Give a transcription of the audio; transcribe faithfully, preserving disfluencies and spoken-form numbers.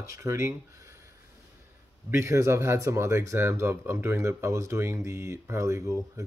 Coding because I've had some other exams. I've, I'm doing the I was doing the paralegal.